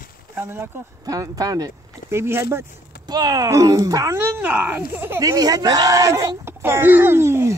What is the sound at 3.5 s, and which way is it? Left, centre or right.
Speech, right.